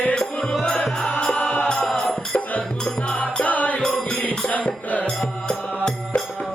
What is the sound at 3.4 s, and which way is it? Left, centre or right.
Music, left.